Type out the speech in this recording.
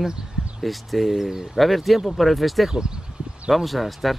Va a haber tiempo para el festejo. Vamos a estar.